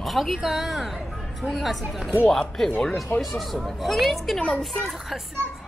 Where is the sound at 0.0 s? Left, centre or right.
Centre.